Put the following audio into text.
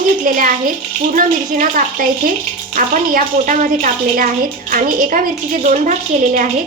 घेतलेल्या आहेत. पूर्ण मिरची न कापता इथे आपण या पोटामध्ये कापलेल्या आहेत आणि एका मिरचीचे दोन भाग केलेले आहेत.